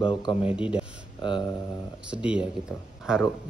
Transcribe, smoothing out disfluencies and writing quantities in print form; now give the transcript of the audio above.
Bau komedi dan sedih ya gitu, haru.